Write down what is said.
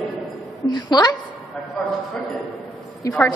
What? I parked crooked. You parked.